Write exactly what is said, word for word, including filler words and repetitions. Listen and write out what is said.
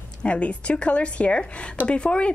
I have these two colors here, but before we